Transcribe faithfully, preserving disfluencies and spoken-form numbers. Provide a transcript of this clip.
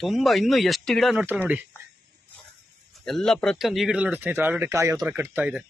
ತುಂಬ ಇನ್ನೂ ಎಷ್ಟು ಗಿಡ ನೋಡ್ತಾರೆ ನೋಡಿ, ಎಲ್ಲ ಪ್ರತಿಯೊಂದು ಈ ಗಿಡದಲ್ಲಿ ನೋಡಿ ಸ್ನೇಹಿತರೆ, ಆಲ್ರೆಡಿ ಕಾಯಿ ಯಾವ ಥರ ಕಟ್ತಾ ಇದೆ.